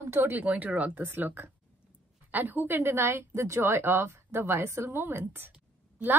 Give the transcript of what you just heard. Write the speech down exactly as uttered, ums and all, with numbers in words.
I'm totally going to rock this look. And who can deny the joy of the Y S L moment?